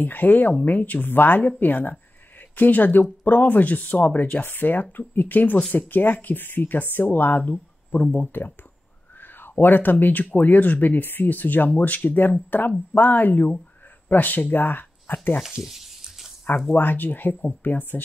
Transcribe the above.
Realmente vale a pena. Quem já deu provas de sobra de afeto e quem você quer que fique a seu lado por um bom tempo. Hora também de colher os benefícios de amores que deram trabalho para chegar até aqui. Aguarde recompensas.